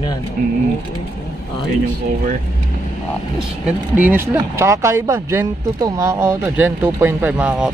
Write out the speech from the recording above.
Yan. Okay. Yun yung cover. Ayos. Linis lang. Tsaka kaiba, Gen 2 to mga ka-auto. Gen 2.5 mga ka-auto.